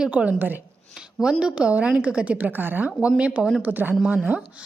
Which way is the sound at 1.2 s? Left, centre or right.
Centre.